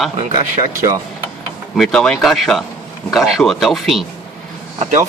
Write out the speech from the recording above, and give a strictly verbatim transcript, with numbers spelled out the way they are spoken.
Vou encaixar aqui, ó. O Mirtão vai encaixar. Encaixou, ó, até o fim. Até o